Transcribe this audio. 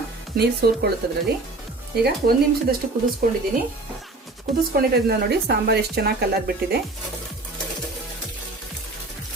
ನೀರು ಸೋರ್ಕೊಳ್ಳುತ್ತೆ ಅದರಲ್ಲಿ. ಈಗ 1 ನಿಮಿಷದಷ್ಟು ಕುದಿಸ್ಕೊಂಡಿದ್ದೀನಿ. ಕುದಿಸ್ಕೊಂಡಿರೋದ್ರಿಂದ ನೋಡಿ, ಸಾಂಬಾರು ಎಷ್ಟು ಚೆನ್ನಾಗಿ ಕಲರ್ ಬಿಟ್ಟಿದೆ.